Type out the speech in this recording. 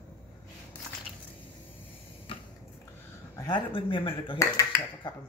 I had it with me a minute ago. Here it is. Half a cup of